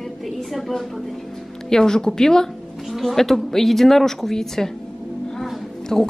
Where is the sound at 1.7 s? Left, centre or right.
Centre.